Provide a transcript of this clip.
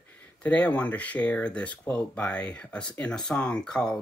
Today I wanted to share this quote by us in a song called